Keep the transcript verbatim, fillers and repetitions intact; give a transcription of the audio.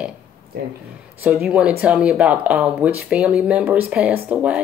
Thank you. So you want to tell me about um, which family members passed away?